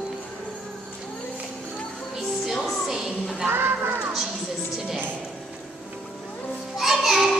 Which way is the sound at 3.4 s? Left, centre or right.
Right.